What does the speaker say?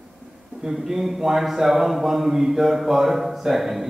15.71 metre per second.